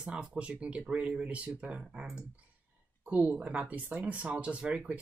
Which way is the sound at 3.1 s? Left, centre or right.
Right.